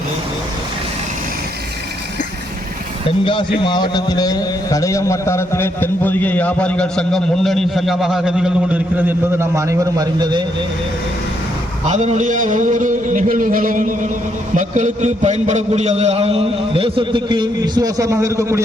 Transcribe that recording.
தென்காசி மாவட்டத்திலே கடையம் வட்டாரத்திலே தென்பொதிகை வியாபாரிகள் சங்கம் முன்னணி சங்கமாக திகழ்ந்து கொண்டிருக்கிறது என்பது நாம் அனைவரும் அறிந்ததே. அதனுடைய ஒவ்வொரு நிகழ்வுகளும் மக்களுக்கு பயன்படக்கூடியதாகவும் தேசத்துக்கு விசுவாசமாக இருக்கக்கூடிய.